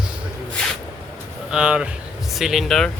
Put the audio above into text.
আর cylinder.